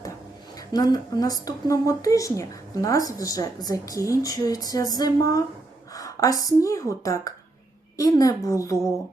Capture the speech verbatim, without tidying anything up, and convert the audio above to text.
На наступному тижні в нас вже закінчується зима, а снігу так і не було.